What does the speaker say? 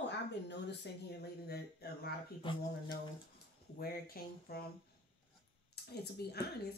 I've been noticing here lately that a lot of people want to know where it came from. And to be honest,